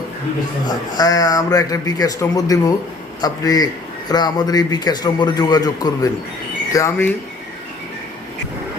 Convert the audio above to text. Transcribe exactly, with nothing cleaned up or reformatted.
হ্যাঁ, আমরা একটা বিকাশ নম্বর দেব, আপনি আমাদের এই বিকাশ নম্বরে যোগাযোগ করবেন। তো আমি।